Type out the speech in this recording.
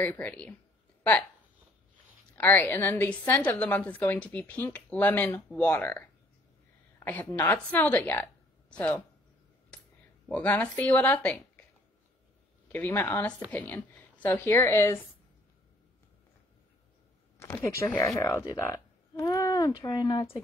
Very pretty. But, all right, and then the scent of the month is going to be Pink Lemon Water. I have not smelled it yet, so we're gonna see what I think. Give you my honest opinion. So here is a picture here. Here, I'll do that. I'm trying not to.